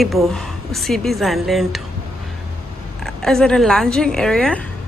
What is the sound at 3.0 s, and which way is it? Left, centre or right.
A woman's voice, centre.